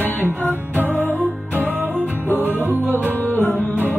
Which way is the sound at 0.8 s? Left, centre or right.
Right.